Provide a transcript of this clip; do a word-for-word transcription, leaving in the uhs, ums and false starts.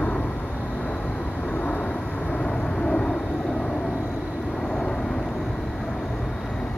(no speech)